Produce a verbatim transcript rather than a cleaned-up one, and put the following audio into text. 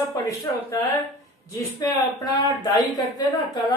Polyester होता है जिसमें अपना डाई करते हैं ना, कलर।